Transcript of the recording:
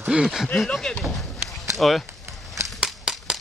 Look at it. Oh, yeah.